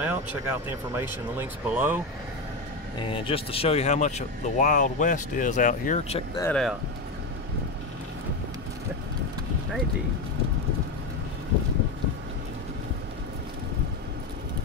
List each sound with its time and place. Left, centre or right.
0.0 s speech: centre
3.1 s speech: left
6.4 s speech: centre